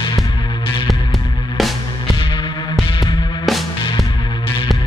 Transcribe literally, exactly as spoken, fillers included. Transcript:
(no speech)